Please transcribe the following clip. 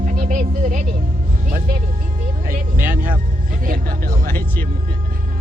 อันนี้ไม่ได้ซื้อได้ดินี่ได้ดิที่สีมือได้ดิ แมนครับ เอามาให้ชิม